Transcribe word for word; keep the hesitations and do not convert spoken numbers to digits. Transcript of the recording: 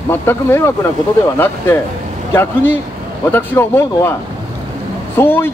全く迷惑なことではなくて、逆に私が思うのは、そういっ